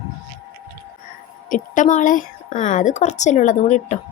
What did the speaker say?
ഇട്ട മോളെ, ആ അത് കുറച്ചല്ലേ ഉള്ളൂ, അതും കൂടി ഇട്ടോ.